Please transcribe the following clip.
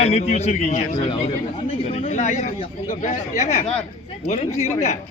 நிறுத்தி வச்சிருக்கீங்க. ஒரு நிமிஷம் இருங்க.